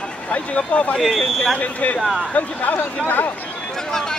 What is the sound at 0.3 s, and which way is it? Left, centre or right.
Speech, left.